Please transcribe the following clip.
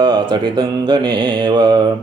అతడి దొంగనేవ.